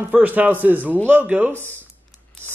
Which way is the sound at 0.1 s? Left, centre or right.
Right.